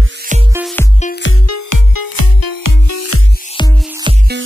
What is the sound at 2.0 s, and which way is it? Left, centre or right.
Music, left.